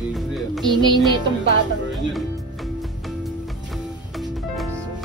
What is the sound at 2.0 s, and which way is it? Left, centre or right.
Music, centre.